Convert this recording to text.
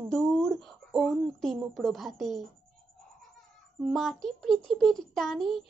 দূর অন্তিম প্রভাতে। মাটি পৃথিবীর টানে।